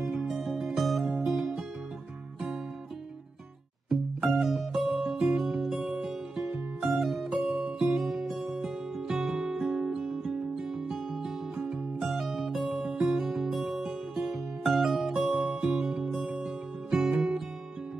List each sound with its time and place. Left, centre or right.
0.0 s music: centre
3.9 s music: centre
16.4 s music: centre